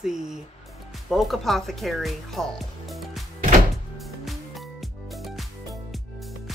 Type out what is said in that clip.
The Bulk Apothecary haul.